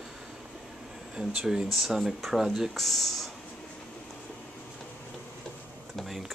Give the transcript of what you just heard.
Entering Sonic Projects, the main.